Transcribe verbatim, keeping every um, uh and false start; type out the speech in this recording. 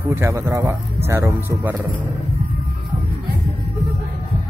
Dapat rokok Djarum Super.